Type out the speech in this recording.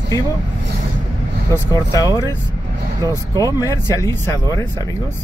Los cortadores, los comercializadores, amigos.